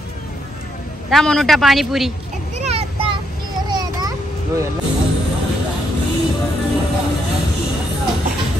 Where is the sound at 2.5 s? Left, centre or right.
Right.